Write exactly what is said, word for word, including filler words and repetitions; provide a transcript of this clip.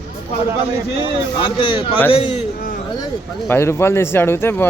అంతే, పది. పది రూపాయలు తీసి అడిగితే.